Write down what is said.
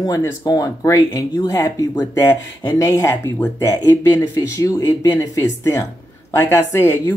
Is going great and you happy with that and they happy with that. It benefits you, it benefits them. Like I said, you